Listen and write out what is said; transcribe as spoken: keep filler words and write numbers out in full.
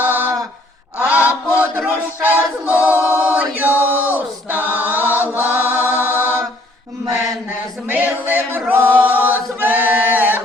А подружка злою стала, мене з милим розвела.